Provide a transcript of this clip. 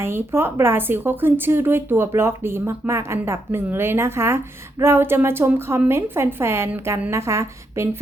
เพราะบราซิลเขาขึ้นชื่อด้วยตัวบล็อกดีมากๆ อันดับหนึ่งเลยนะคะ เราจะมาชมคอมเมนต์แฟนๆ กันนะคะ เป็น